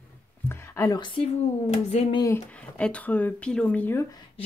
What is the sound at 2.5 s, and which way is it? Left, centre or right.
Speech, centre.